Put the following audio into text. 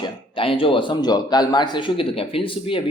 તો અહીંયા જુઓ, સમજો, કાર્લ માર્ક્સે શું કીધું કે ફિલસૂફીએ.